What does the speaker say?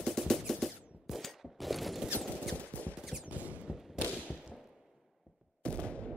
(no speech)